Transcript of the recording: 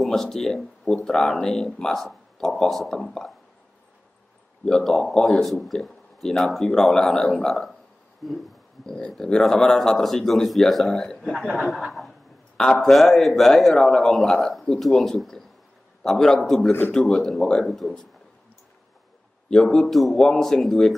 Mesti putrane mas tokoh setempat. Ya tokoh ya sugih. Di Nabi ora oleh anak wong melarat. Ya, tapi rasa rasa tersinggung wis biasa. Abahe bae ora oleh wong melarat, kudu wong sugih. Tapi ora kudu blegedu mboten, pokoke kudu wong sugih. Ya kudu wong sing duwe.